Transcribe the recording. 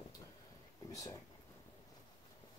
Give me a sec.